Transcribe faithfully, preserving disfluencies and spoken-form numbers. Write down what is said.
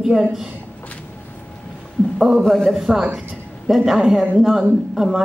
Get over the fact that I have none among.